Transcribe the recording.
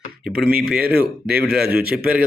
ఇప్పుడు మీ పేరు డేవిడ్ రాజు చెప్పారు.